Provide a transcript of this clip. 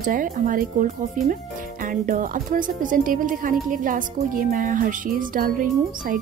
जाए हमारे cold coffee में। एंड अब थोड़ा सा प्रेजेंटेबल दिखाने के लिए ग्लास को ये मैं हर्शीज़ डाल रही हूँ साइड।